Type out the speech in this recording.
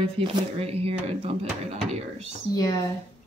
If he put it right here, it'd bump it right onto yours. Yeah.